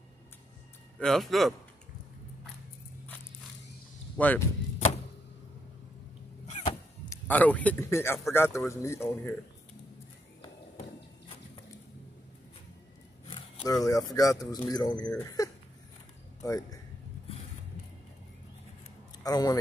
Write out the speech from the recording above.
Yeah, that's good. Wait. I don't eat meat. I forgot there was meat on here. Literally, I forgot there was meat on here. Like, I don't want to.